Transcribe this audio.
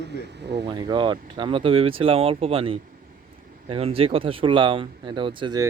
ও মাই god, আমরা তো ভেবেছিলাম অল্প পানি, এখন যে কথা শুনলাম এটা হচ্ছে যে।